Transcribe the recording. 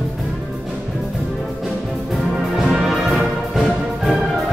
(no speech)